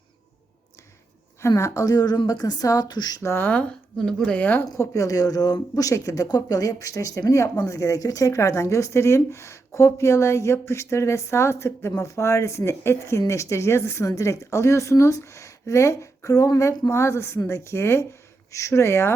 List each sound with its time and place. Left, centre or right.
1.4 s a woman's voice: left
3.2 s a woman's voice: left
3.5 s speech: centre
4.8 s a woman's voice: left
6.2 s a woman's voice: left